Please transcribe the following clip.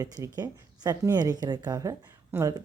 வச்சுருக்கேன். சட்னி அரைக்கிறதுக்காக உங்களுக்கு.